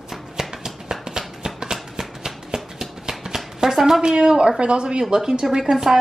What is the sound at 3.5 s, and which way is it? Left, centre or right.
Chopping, centre.